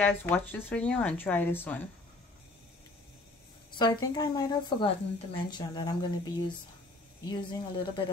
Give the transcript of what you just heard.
Guys, watch this video and try this one. So I think I might have forgotten to mention that I'm going to be using a little bit